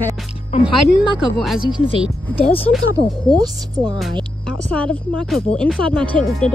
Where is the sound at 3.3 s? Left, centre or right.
Centre.